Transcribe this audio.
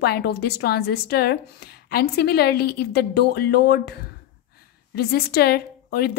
Point of this transistor. And similarly, if the load resistor or if